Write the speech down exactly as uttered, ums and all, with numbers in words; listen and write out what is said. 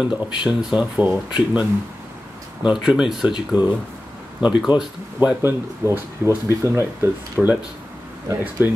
The options uh, for treatment. Now, treatment is surgical. Now, because what happened was he was bitten, right? The prolapse. I explained.